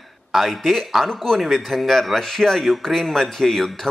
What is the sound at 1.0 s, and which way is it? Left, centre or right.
Speech, centre.